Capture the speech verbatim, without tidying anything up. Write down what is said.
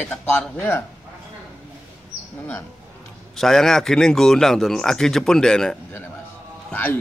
Tekor ya. Tenan. Sayangnya agene ngundang, Tun. Age Jepun ndek enek. Jane, Mas. Ayo.